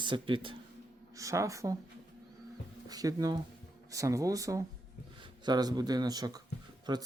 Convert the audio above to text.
Це під шафу вхідну, санвузол. Зараз будиночок.